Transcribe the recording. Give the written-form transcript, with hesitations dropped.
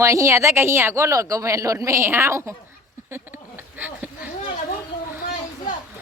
ว่าเหี่ยแต่ก็เหี่ยกว่าລົດກໍແມ່ນລົດແມ່ເຮົາ.